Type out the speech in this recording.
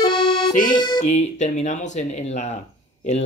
¿Sí? Y terminamos en la